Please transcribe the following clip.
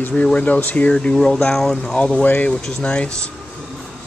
These rear windows here do roll down all the way, which is nice.